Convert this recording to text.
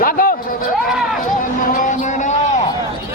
లాగో.